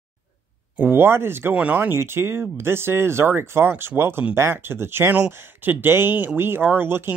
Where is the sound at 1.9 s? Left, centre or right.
Right.